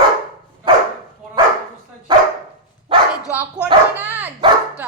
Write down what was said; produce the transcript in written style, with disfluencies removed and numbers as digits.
ওটা পড়ানোর অবস্থায় ছিল। যখনই না।